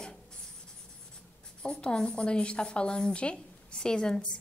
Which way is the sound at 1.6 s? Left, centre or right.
Left.